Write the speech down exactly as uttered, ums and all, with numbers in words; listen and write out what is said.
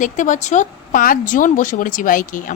দেখতে পাচ্ছ পাঁচজন বসে পড়েছি বাইকে।